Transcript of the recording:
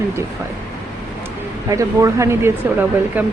হয়। আর এটা বোরহানি দিয়েছে ওরা, welcome.